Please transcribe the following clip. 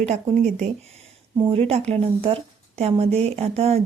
टाकून घेते. मोहरी टाकल्यानंतर त्यामध्ये आता.